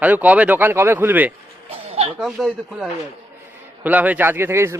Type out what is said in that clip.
দাদু, কবে দোকান কবে খুলবে? দোকান তো এই তো খোলা হয়ে গেছে। খোলা হয়েছে আজকে থেকেই।